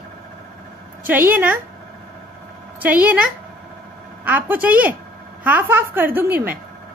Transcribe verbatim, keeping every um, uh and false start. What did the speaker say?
चाहिए ना, चाहिए ना आपको, चाहिए? हाफ हाफ कर दूंगी मैं।